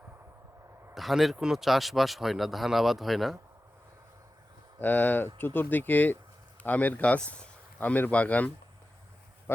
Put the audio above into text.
ধানের কোনো চাষবাস হয় না, ধান আবাদ হয় না। চতুর্দিকে আমের গাছ, আমের বাগান।